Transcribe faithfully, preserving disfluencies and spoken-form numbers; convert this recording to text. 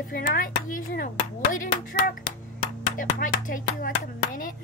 If you're not using a wooden truck, it might take you like a minute.